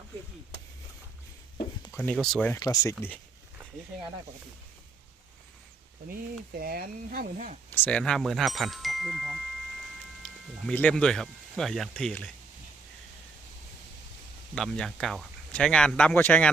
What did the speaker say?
KT คันนี้ก็สวยนะคลาสสิกดี ตัวนี้ใช้งานได้ปกติ ตัวนี้155,000 155,000 ครับรุ่นพร้อม มีเล่มด้วยครับว่าอย่างเท่เลยดำยางเก่าครับใช้งานดำก็ใช้งาน